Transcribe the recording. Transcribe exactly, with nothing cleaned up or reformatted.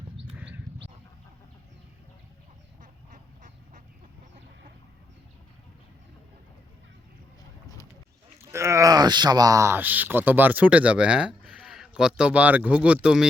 আহ, সাবাস, কতবার ছুটে যাবে, হ্যাঁ, কতবার ঘুঘু তুমি।